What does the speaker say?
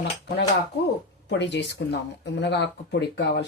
మునగాకు పొడి చేసుకుందాము. మునగాకు పొడికి కావాల్సిన.